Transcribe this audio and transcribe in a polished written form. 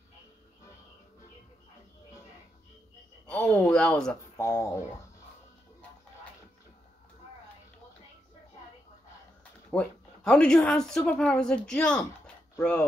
Oh, that was a fall. Wait, how did you have superpowers to jump? Bro.